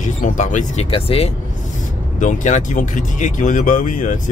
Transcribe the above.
Juste mon pare-brise qui est cassé. Donc il y en a qui vont critiquer, qui vont dire bah oui, c'est